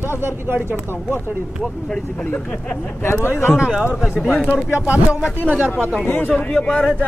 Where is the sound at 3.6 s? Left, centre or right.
Centre.